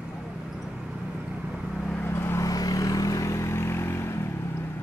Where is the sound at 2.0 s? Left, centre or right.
Left.